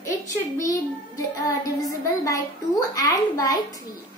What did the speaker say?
It should be divisible by 2 and by 3.